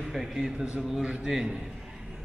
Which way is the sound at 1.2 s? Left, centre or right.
Centre.